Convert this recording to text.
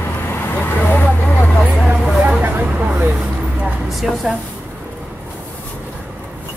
Despreocúpate, no hay problema. Deliciosa.